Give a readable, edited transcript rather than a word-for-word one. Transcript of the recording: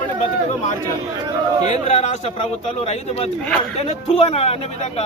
బతుకుగా మార్చారు. కేంద్ర రాష్ట్ర ప్రభుత్వాలు రైతు బతుకు అంటేనే తూ అనే విధంగా.